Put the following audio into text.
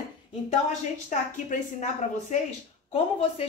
Então a gente está aqui para ensinar para vocês como vocês